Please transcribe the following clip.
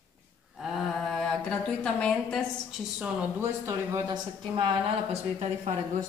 Gratuitamente ci sono due storyboard a settimana, la possibilità di fare due.